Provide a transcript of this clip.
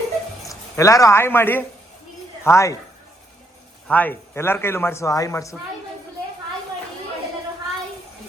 ಎಲ್ಲಾರು ಹಾಯ್ ಮಾಡಿ. Hi hi, ಎಲ್ಲರ ಕೈಲೂ ಮಾಡಿಸು, ಹಾಯ್ ಮಾಡಿಸು. ಹಾಯ್.